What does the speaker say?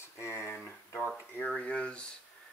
In dark areas.